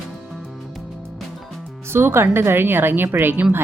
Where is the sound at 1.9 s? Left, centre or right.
Right.